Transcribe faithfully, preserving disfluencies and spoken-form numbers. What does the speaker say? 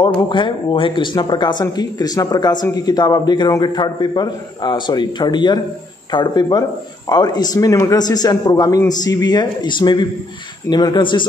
और बुक है वो है कृष्णा प्रकाशन की। कृष्णा प्रकाशन की किताब आप देख रहे होंगे third paper, sorry third year third paper, और इसमें numerical analysis and programming C भी है, इसमें भी न्यूमेरिकल एनालिसिस।